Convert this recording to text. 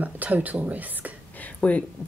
Total risk. We're